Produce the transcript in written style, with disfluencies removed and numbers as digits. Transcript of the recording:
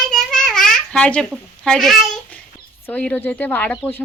Hi చెప్పు, hi చెప్పు. So ఈరోజు అయితే వాడపోషం.